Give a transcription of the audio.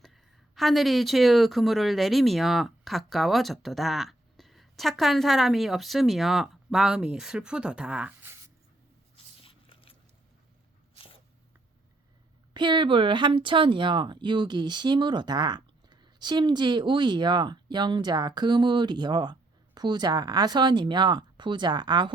하늘이 죄의 그물을 내리미어 가까워졌도다. 착한 사람이 없음이여 마음이 슬프도다. 필불 함천이여 유기심으로다. 심지우이여 영자 그물이요 부자 아선이며 부자.